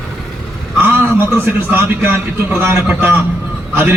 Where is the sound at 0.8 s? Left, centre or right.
Right.